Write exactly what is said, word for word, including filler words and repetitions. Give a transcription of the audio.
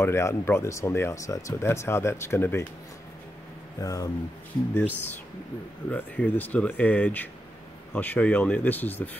It out and brought this on the outside. So that's how that's gonna be. Um, this right here, this little edge, I'll show you on the, this is the